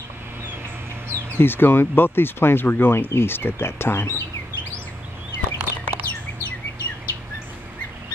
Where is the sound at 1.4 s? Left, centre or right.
Left.